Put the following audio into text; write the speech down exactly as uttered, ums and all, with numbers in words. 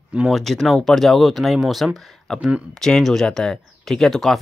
जितना ऊपर जाओगे उतना ही मौसम अपन चेंज हो जाता है, ठीक है। तो काफ़ी।